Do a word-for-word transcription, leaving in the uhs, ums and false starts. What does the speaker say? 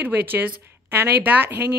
Witches and a bat hanging.